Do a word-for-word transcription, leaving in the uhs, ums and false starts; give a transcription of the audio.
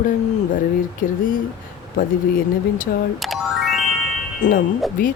வரவேற்கிறது. பதிவு என்னவென்றால், நம் வீ.